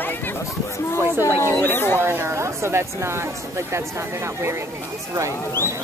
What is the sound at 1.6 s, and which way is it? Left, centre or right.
Speech, left.